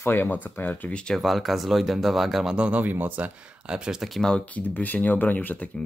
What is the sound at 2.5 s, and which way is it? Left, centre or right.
Speech, right.